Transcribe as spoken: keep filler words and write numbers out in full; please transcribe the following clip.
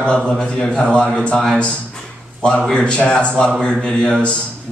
I love living with you. I've had a lot of good times, a lot of weird chats, a lot of weird videos.